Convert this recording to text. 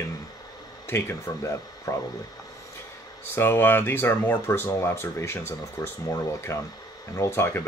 Taken from that, probably. So these are more personal observations, and of course more will come. And we'll talk about.